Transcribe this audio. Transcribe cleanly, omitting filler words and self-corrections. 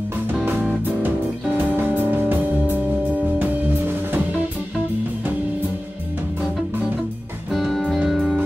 (no speech)